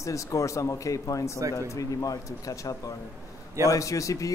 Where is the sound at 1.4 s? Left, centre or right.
Right.